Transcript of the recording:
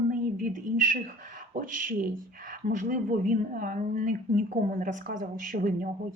Від інших очей. Можливо, він нікому не розказував, що ви в нього.